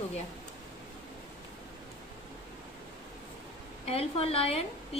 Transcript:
हो गया। L for lion, P।